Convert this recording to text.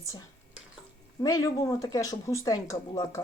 Ми любимо таке, щоб густенька була.